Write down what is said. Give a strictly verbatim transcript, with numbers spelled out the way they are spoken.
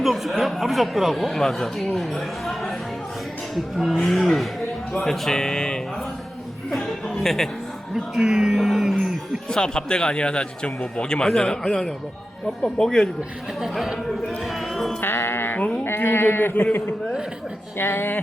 없이 그냥 바로 잡더라고. 맞아. 응. 그치. 그치. 그치. 사 밥때가 아니라서 아직 좀 뭐 먹이면 안 되나? 아니야, 아니야, 아니야. 뭐, 아빠 먹여야지. 뭐. 어, 기분 좋네. 노래 부르네.